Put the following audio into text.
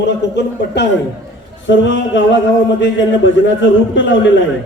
कोकण पट्टा आहे, सर्व गावागावामध्ये ज्यांना भजनाचं रूपट लावलेलं आहे.